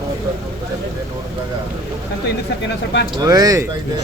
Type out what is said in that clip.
ಪದೇ ಪದೇ ನೋಡಿದಾಗ ಓಯ್. ಇದೆ.